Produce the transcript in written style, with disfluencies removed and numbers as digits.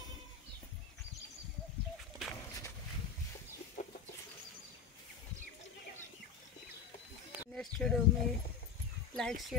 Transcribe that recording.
Next video में like, share.